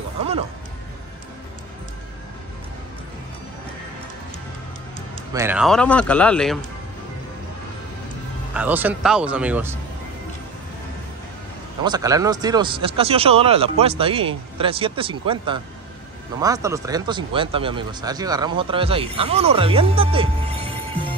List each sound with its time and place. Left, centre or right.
5.3 s a man's voice: centre
8.5 s a man's voice: centre
11.8 s speech: centre